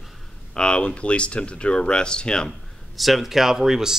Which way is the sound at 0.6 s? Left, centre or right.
Centre.